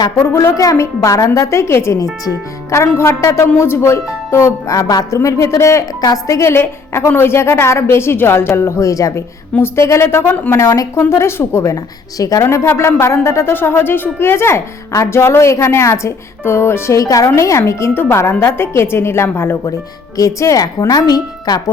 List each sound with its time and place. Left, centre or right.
0.3 s speech: left
4.7 s a woman's voice: left
5.1 s speech: left
6.0 s a woman's voice: left
6.4 s speech: left
9.6 s speech: left
10.5 s speech: left
11.1 s speech: left
11.7 s speech: left
13.5 s speech: left
17.0 s speech: left
20.1 s a woman's voice: left